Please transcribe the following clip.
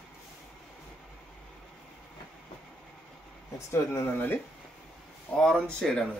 Next വരുന്നതെന്ന് പറഞ്ഞാൽ orange ഷെയ്ഡാണ്.